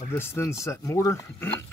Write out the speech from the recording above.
Of this thin set mortar.